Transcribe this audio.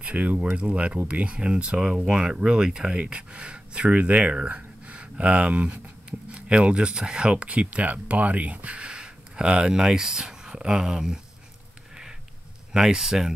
To where the lead will be, and so I want it really tight through there. It'll just help keep that body nice and